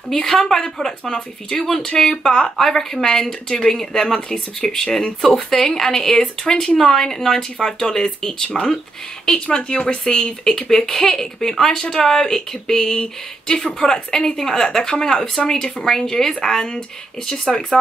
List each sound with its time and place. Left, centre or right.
0.1 s speech: centre
9.2 s speech: left